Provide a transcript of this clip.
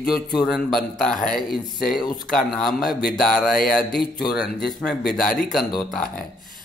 जो चूर्ण बनता है इससे, उसका नाम है विदारयादि चूर्ण, जिसमें बिदारी कंद होता है।